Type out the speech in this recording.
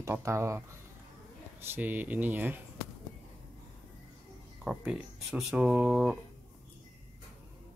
Total si ininya kopi susu.